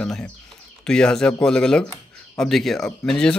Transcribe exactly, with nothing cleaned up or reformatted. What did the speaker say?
है। तो यहाँ से आपको अलग अलग, अब देखिए, अब मैंने जैसे।